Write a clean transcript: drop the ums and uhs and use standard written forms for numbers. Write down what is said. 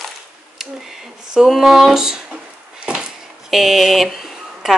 Zumos,